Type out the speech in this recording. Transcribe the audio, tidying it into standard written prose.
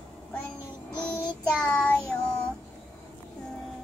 Hindi tayo.